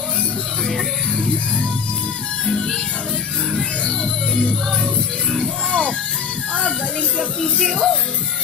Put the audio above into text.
Oh, galing kay PJ, oh.